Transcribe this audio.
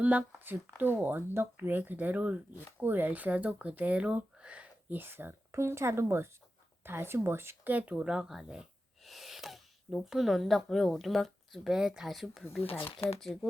오두막집도 언덕 위에 그대로 있고 열쇠도 그대로 있어. 풍차도 다시 멋있게 돌아가네. 높은 언덕 위 오두막집에 다시 불이 밝혀지고.